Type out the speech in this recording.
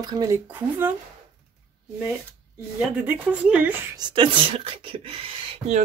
Imprimer les couves, mais il y a des déconvenues, c'est-à-dire qu'il y en